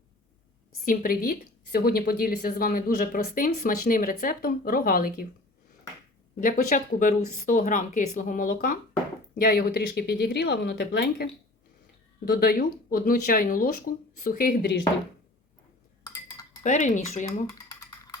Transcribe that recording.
Всім привіт! Сьогодні поділюся з вами дуже простим смачним рецептом рогаликів. Для початку беру 100 г кислого молока, я його трішки підігріла, воно тепленьке. Додаю 1 чайну ложку сухих дріжджів. Перемішуємо.